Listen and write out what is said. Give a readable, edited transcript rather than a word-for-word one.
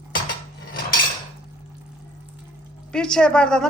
Bir çay bardağına.